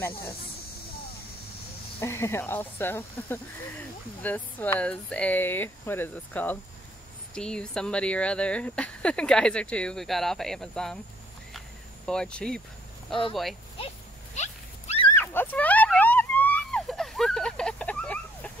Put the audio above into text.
Mentos. Also, this was a, what is this called? Steve somebody or other geyser tube we got off of Amazon for cheap. Oh boy. Let's run, run, run!